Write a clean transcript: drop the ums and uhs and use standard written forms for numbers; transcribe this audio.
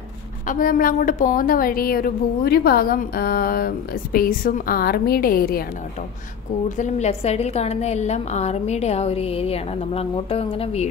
അപ്പോൾ നമ്മളങ്ങോട്ട് പോകുന്ന വഴി ഒരു ഭൂരിഭാഗം സ്പേസും ആർമിയുടെ ഏരിയ ആണ് കേട്ടോ. കൂടുതലും ലെഫ്റ്റ് സൈഡിൽ കാണുന്ന എല്ലാം ആർമിയുടെ ആ ഒരു ഏരിയ ആണ്. നമ്മളങ്ങോട്ട് അങ്ങനെ.